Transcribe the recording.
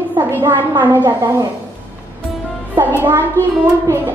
संविधान माना जाता है। संविधान की मूल प्रिंट।